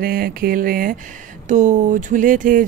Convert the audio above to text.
रहे हैं, खेल रहे हैं। तो झूले थे।